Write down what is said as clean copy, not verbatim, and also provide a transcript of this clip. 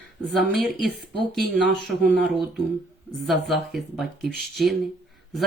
За мир і спокій нашого народу, за захист батьківщини, за